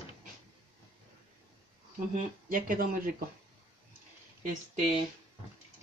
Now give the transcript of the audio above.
Ya quedó muy rico.